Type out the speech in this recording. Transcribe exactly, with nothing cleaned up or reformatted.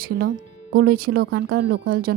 ছিল। গুলোই ছিল ওখানকার লোকাল।